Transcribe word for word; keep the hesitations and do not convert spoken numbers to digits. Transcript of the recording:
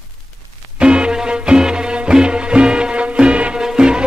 (no speech)